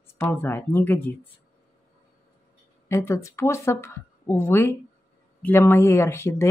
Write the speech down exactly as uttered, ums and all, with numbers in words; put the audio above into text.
сползает, не годится. Этот способ, увы, для моей орхидеи.